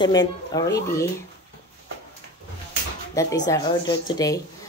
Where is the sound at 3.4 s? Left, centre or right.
Centre.